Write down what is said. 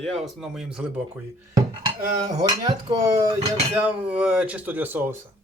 Я в основному їм з глибокої. Горнятко я взяв чисто для соуса.